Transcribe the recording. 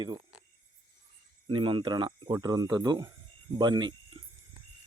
ಇದು ನಿಮಂತ್ರಣ ಕೊಟ್ಟಿರುವಂಥದ್ದು. ಬನ್ನಿ.